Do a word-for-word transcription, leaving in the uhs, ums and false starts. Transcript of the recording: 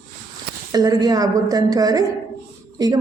ಎಲ್ಲರಿಗೆ ಆಗುತ್ತೆ ಅಂತ ಹೇಳಿ. ಈಗ.